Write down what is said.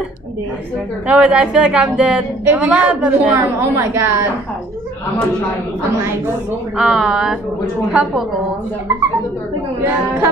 No, I feel like I'm dead. I'm alive, but I'm dead. Warm. Oh my god. I'm nice. Aw, couple goals. Yeah.